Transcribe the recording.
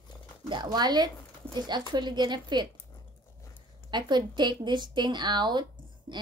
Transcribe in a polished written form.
The wallet is actually gonna fit. I could take this thing out.